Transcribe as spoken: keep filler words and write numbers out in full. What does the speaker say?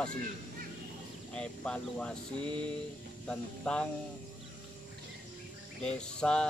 Evaluasi tentang desa.